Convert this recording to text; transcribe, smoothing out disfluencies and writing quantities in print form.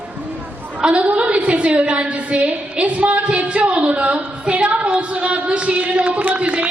Anadolu Lisesi öğrencisi Esma Kepçeoğlu'nu Selam Olsun adlı şiirini okumak üzere.